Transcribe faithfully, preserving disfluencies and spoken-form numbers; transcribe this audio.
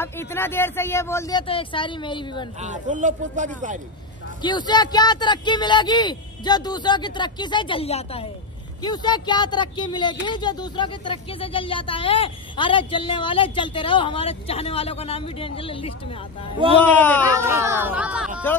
अब इतना देर से ये बोल दिया तो एक शायरी मेरी भी बनती है। सुन लो पुष्पा की शायरी। कि उसे क्या तरक्की मिलेगी जो दूसरों की तरक्की से जल जाता है, कि उसे क्या तरक्की मिलेगी जो दूसरों की तरक्की से जल जाता है। अरे जलने वाले जलते रहो, हमारे चाहने वालों का नाम भी डेंजर लिस्ट में आता है। वाह।